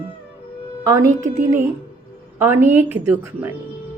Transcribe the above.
অনেক দিনে অনেক দুঃখ মানি।